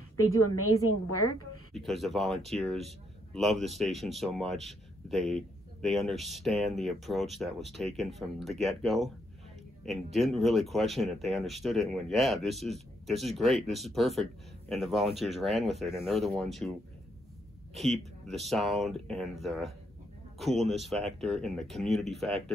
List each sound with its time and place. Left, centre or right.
0.2 s a woman's voice: left
1.7 s a man's voice: centre
10.1 s a man's voice: centre
17.7 s a man's voice: centre